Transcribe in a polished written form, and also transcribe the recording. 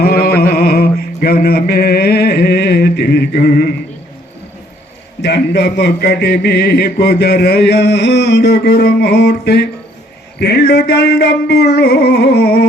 గణమే దండమొక్కటి మీకు దరయందు గురుమూర్తి, రెండు దండంబులు.